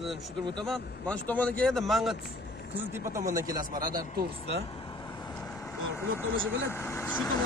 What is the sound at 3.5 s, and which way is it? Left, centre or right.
Speech, right.